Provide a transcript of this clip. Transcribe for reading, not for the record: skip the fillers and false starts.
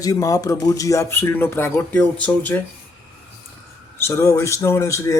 મહાપ્રભુજી આપશ્રીનો પ્રાગટ્ય ઉત્સવ છે. સર્વ વૈષ્ણવોને શ્રી.